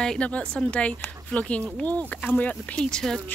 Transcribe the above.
Another Sunday vlogging walk, and we're at the Peter